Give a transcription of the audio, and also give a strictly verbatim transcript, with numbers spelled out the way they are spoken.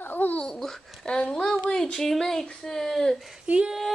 Oh, and Luigi makes it! Yeah!